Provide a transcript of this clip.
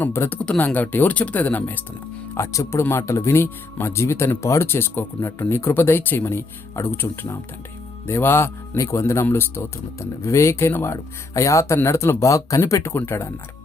బ్రతుకుతున్నాం కాబట్టి ఎవరు చెప్తే అది నమ్మేస్తున్నాం. ఆ చెప్పుడు మాటలు విని మా జీవితాన్ని పాడు చేసుకోకున్నట్టు నీ కృప దయచేయమని అడుగుచుంటున్నాం తండ్రి. దేవా, నీకు వందనములు, స్తోత్రము తండ్రి. వివేకైన వాడు అయా తన నడతను బాగా కనిపెట్టుకుంటాడు అన్నారు.